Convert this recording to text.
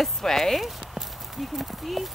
This way, you can see